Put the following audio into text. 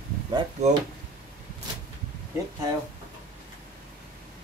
Let's go. Tiếp theo.